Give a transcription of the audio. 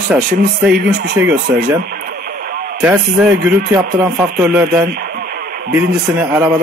Arkadaşlar, şimdi size ilginç bir şey göstereceğim. Telsize gürültü yaptıran faktörlerden birincisini arabada